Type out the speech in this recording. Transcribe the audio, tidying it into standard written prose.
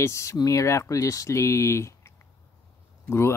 It's miraculously grew.